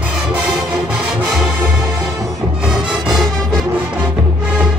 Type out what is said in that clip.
(no speech)